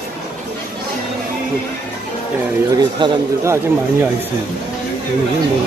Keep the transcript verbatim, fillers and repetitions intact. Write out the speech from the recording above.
예, 여기 사람들도 아주 많이 와 있습니다. 여기 뭐.